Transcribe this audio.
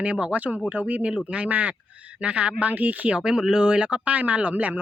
เนี่ยบอกว่าชมพูทวีปเนี่ยหลุดง่ายมากนะคะ บางทีเขียวไปหมดเลย แล้วก็ป้ายมาหลอมแหลม